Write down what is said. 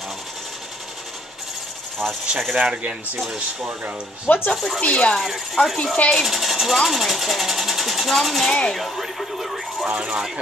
I'll have to check it out again and see where the score goes. What's up with the RPK drum right there? The drum A. Oh, no, I